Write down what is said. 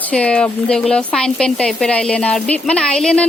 যেগুলো fine pen টাইপের eyeliner, মানে আইলাইনার।